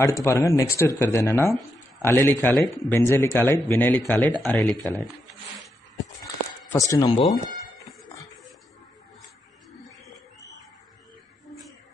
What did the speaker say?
அடுத்து பாருங்கள், நெக்ஸ்ட் இருக்கிறது என்னென்னா allylic halide, benzylic halide, vinylic halide, arylic halide. First நம்ம